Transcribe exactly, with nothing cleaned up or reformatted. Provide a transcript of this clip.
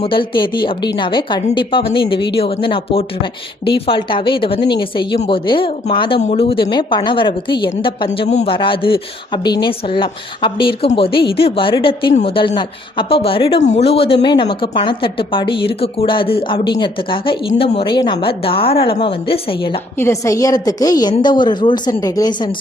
முதல் தேதி அப்படின்னாவே கண்டிப்பாக வந்து இந்த வீடியோ வந்து நான் போட்டுருவேன். டிஃபால்ட்டாகவே இதை வந்து நீங்கள் செய்யும்போது மாதம் முழுவதுமே பணவரவுக்கு எந்த பஞ்சமும் வராது அப்படின்னே சொல்லலாம். அப்படி இருக்கும்போது இது வருடத்தின் முதல் நாள். அப்போ வருடம் முழுவதுமே நமக்கு பணத்தட்டுப்பாடு இருக்கக்கூடாது அப்படிங்கிறதுக்காக இந்த முறையை நம்ம தாராளமாக வந்து செய்யலாம். இதை செய்யறதுக்கு எந்த ஒரு rules and regulations.